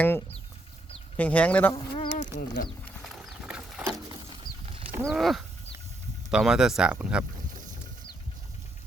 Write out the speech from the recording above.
แห้งๆเลยเนาะ ต่อมาแต่สระพุ่นครับ